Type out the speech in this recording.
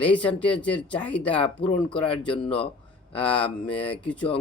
এই সেন্টেন্সের চাহিদা পূরণ করার জন্য কিছু।